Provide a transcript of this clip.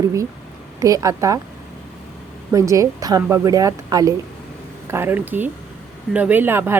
पूर्वी ते आता म्हणजे थांबविण्यात आले, कारण की नवे लाभार्थी.